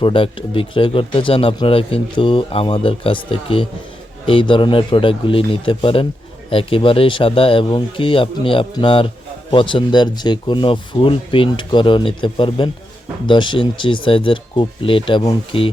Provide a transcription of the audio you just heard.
Product বিক্রয় করতে চান, আপনারা কিন্তু আমাদের কাছ থেকে এই ধরনের প্রোডাক্টগুলি নিতে পারেন। একেবারেই সাদা এবং কি আপনি আপনার পছন্দের যে কোনো ফুল প্রিন্ট করেও নিতে পারবেন। 10 ইঞ্চি সাইজের কুপলেট এবং কি।